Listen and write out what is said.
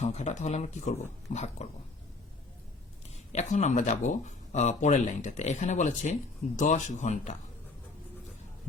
সংখ্যাটা, তাহলে আমরা কি করব? ভাগ করব। এখন আমরা যাব পরের লাইনটাতে। এখানে বলেছে 10 ঘন্টা।